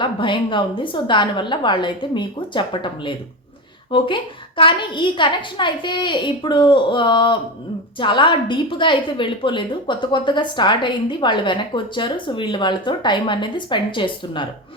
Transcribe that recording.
భయంగా ఉంది. సో దానివల్ల వాళ్ళైతే మీకు చెప్పటం లేదు. ఓకే, కానీ ఈ కనెక్షన్ అయితే ఇప్పుడు చాలా డీప్గా అయితే వెళ్ళిపోలేదు, కొత్త కొత్తగా స్టార్ట్ అయింది. వాళ్ళు వెనక్కి వచ్చారు. సో వీళ్ళు వాళ్ళతో టైం అనేది స్పెండ్ చేస్తున్నారు.